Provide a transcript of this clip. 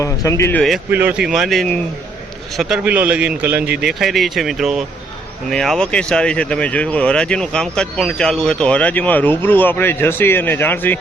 સમજી લ્યો, એક પિલોરથી માંડીને 17 પિલો લગીને કલંજી દેખાઈ રહી છે મિત્રો, અને આવકે સારી છે. તમે જોઈ શકો, હરાજીનું કામકાજ પણ ચાલુ છે, તો હરાજીમાં રૂબરૂ આપણે જશી અને જાણશી.